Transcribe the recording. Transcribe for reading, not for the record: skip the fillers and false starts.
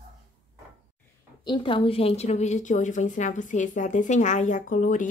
Então, gente, no vídeo de hoje eu vou ensinar vocês a desenhar e a colorir.